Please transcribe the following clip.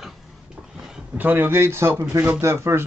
Antonio Gates helping pick up that first.